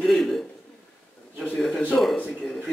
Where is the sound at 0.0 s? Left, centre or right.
Centre.